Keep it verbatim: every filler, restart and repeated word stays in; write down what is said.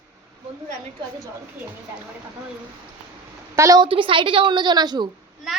বন্ধুরা, আমি একটু আগে জল খেয়ে নিই, তারপরে কথা বলবো। তাহলে ও তুমি সাইডে যাও, অন্যজন আসুক। না।